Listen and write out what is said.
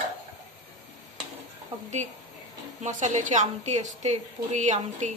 अगदी मसाल्याची आमटी असते, पुरी आमटी.